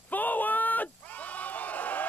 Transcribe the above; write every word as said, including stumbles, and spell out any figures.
Forward!